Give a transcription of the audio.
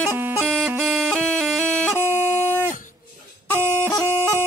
(no speech)